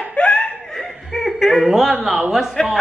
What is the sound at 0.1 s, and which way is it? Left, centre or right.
Laughter, centre.